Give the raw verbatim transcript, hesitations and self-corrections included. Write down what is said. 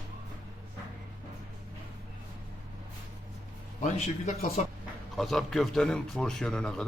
Aynı şekilde kasap Kasap köftenin porsiyonu ne kadar?